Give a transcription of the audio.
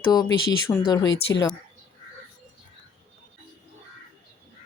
তো বেশি সুন্দর হয়েছিল।